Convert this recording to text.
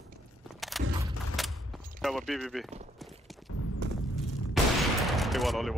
Yeah, B, B, B. Only one, only one.